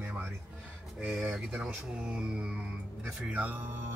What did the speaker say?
De Madrid. Aquí tenemos un desfibrilador.